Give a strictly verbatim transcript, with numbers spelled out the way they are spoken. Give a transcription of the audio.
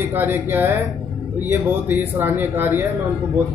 कार्य किया है, तो ये बहुत ही सराहनीय कार्य है। मैं उनको बहुत।